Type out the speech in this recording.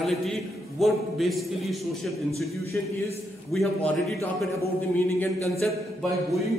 What basically social institution is. We have already talked about the meaning and concept. By going